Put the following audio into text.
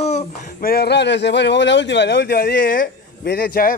Medio raro ese. Bueno, vamos a la última, 10, ¿eh? Bien hecha, ¿eh?